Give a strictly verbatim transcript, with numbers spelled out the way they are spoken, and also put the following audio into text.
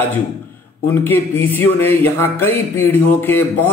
राजू, उनके पीसीओ ने यहाँ कई पीढ़ियों के बहुत।